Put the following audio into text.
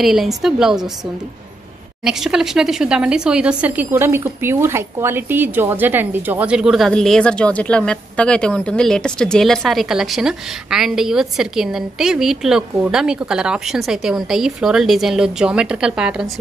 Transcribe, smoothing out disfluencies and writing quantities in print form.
లైన్స్తో blouse వస్తుంది. Next collection అయితే చూద్దామండి. సో ఇది వచ్చేసరికి కూడా మీకు pure high quality georgette అండి. జార్జెట్ కూడా కాదు, లేజర్ జార్జెట్ లా మెత్తగా అయితే ఉంటుంది. Latest jailer sari collection. And ఇవి వచ్చేసరికి ఏంటంటే వీటిలో కూడా మీకు కలర్ ఆప్షన్స్ అయితే ఉంటాయి. ఫ్లోరల్ డిజైన్లో, జామెట్రికల్ ప్యాటర్న్స్.